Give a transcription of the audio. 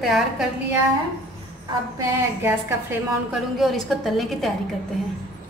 तैयार कर लिया है। अब मैं गैस का फ्लेम ऑन करूंगी और इसको तलने की तैयारी करते हैं।